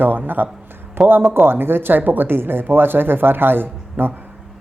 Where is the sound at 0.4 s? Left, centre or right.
Right.